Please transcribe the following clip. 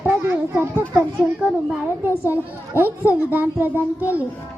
18 दिवस अथक परिश्रम करून भारत देशाला एक संविधान प्रदान केले.